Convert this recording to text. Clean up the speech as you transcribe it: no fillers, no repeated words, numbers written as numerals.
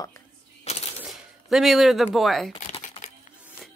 Let me lure the boy.